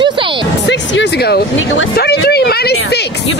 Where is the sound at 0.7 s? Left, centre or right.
Left.